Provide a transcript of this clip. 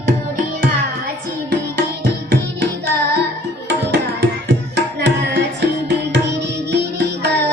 করি নাচিবি গিরি গিরি গা গিরি গা, নাচিবি গিরি গিরি গা।